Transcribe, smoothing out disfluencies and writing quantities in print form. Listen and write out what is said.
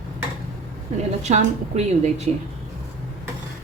आणि याला छान उकळी येऊ द्यायची आहे.